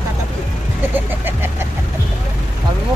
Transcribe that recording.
Tatabi. Sabi mo,